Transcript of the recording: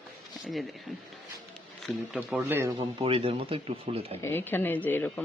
এই যে দেখুন, স্লিপটা পরলে এরকম পরিদের মতো একটু ফুলে থাকে। এখানে যে এরকম।